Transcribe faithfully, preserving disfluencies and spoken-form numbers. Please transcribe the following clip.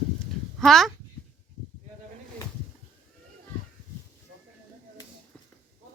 হ্যাঁ।